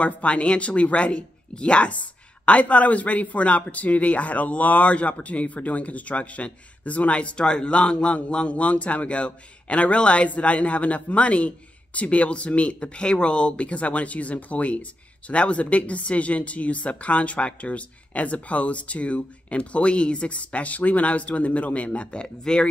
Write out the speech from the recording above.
Are financially ready. Yes. I thought I was ready for an opportunity. I had a large opportunity for doing construction. This is when I started long, long, long, long time ago. And I realized that I didn't have enough money to be able to meet the payroll because I wanted to use employees. So that was a big decision to use subcontractors as opposed to employees, especially when I was doing the middleman method. Very,